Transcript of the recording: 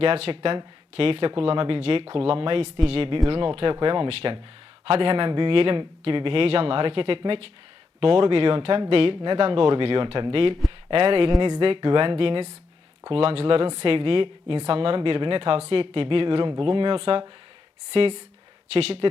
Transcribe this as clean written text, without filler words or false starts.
Gerçekten keyifle kullanabileceği, kullanmayı isteyeceği bir ürün ortaya koyamamışken hadi hemen büyüyelim gibi bir heyecanla hareket etmek doğru bir yöntem değil. Neden doğru bir yöntem değil? Eğer elinizde güvendiğiniz, kullanıcıların sevdiği, insanların birbirine tavsiye ettiği bir ürün bulunmuyorsa siz çeşitli